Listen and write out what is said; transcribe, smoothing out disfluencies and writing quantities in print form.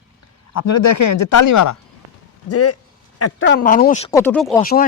আপনারা দেখেন যে তালিমারা, যে একটা মানুষ কতটুকু অসহায়।